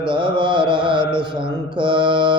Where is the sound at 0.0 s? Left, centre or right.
Centre.